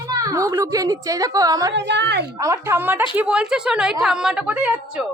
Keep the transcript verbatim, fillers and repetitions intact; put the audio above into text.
মুখ লুকিয়ে নিচ্ছে। এই দেখো আমার আমার ঠাম্মাটা কি বলছে শোনো। এই ঠাম্মাটা কোথায় যাচ্ছ?